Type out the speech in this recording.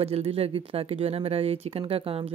जल्दी लगी थी ताकि जो है ना मेरा ये चिकन का काम जो।